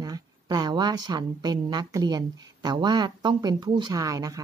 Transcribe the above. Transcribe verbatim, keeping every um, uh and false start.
นะแปลว่าฉันเป็นนักเรียน แต่ว่าต้องเป็นผู้ชายนะคะ。